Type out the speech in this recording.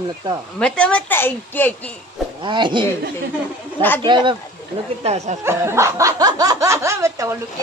Luto. Mata mata iki iki. Ai. Subscribe lukita, subscribe. Mata luki.